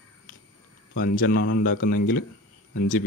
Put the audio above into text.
അപ്പോൾ അഞ്ചെണ്ണമാണ് ഉണ്ടാക്കുന്നതെങ്കിൽ 5.